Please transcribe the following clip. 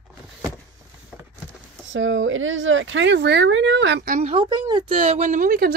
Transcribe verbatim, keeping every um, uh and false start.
So it is uh, kind of rare right now. I'm, I'm hoping that the when the movie comes